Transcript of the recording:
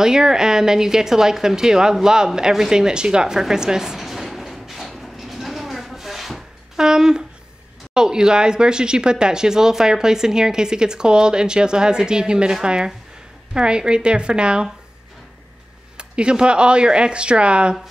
And then you get to like them too. I love everything that she got for Christmas. I don't know where I put that. Oh, you guys, where should she put that? She has a little fireplace in here in case it gets cold, and she also has a dehumidifier. All right, right there for now. You can put all your extra